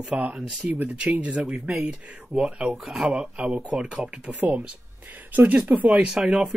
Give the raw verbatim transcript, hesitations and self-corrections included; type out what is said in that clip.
Far and see with the changes that we've made what our, how our, our quadcopter performs. So just before I sign off,